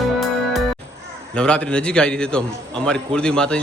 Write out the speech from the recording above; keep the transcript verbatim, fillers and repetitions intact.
નવરાત્રી નજીક આવી રહી છે, તો અમારી કુળદેવી માતાજી.